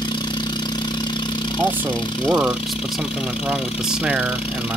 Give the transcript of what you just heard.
Also works, but something went wrong with the snare and my